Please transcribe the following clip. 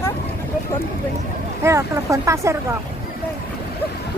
Ya, kelebon pasir kok.